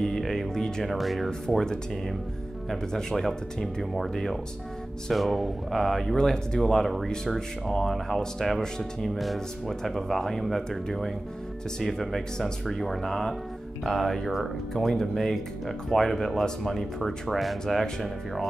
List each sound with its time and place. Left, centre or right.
0.0 s music: centre
0.8 s speech: centre
2.9 s speech: centre
6.1 s speech: centre
6.6 s speech: centre